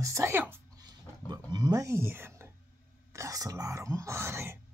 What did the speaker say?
Myself. But man, that's a lot of money.